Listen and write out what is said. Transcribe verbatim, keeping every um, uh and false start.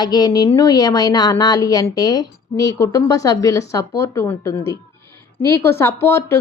అలాగే నిన్ను ఏమైనా అనాలి అంటే నీ కుటుంబ సభ్యుల సపోర్టు ఉంటుంది. నీకు సపోర్టు.